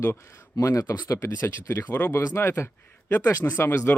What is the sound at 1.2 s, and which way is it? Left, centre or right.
Speech, left.